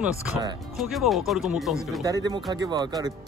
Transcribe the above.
なんですか。はい。嗅げばわかると思ったんですけど。誰でも嗅げばわかる。